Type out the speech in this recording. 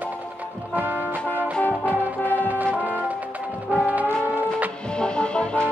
(no speech)